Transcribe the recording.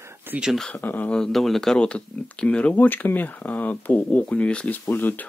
Твичинг довольно короткими рывочками. По окуню, если использовать